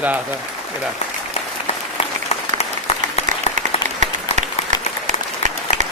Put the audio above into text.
Serata. Grazie.